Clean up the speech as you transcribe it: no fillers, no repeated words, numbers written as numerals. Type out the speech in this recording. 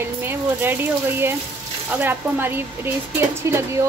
में वो रेडी हो गई है। अगर आपको हमारी रेसिपी अच्छी लगी हो।